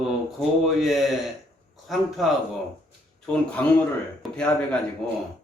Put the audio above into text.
고유의 황토하고 좋은 광물을 배합해 가지고.